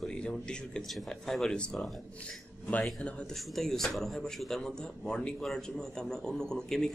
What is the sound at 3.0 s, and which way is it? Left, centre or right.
Speech, centre.